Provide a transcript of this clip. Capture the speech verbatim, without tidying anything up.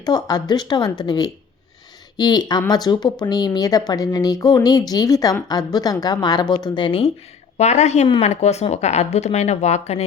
ఎంతో అదృష్టవంతునివి. ఈ అమ్మ చూపు నీ మీద పడిన నీకు నీ జీవితం అద్భుతంగా మారబోతుందని వారాహి అమ్మ మన కోసం ఒక అద్భుతమైన వాక్ అనేది.